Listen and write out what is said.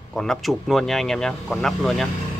Còn nắp chụp luôn nha anh em nhá, còn nắp luôn nhá.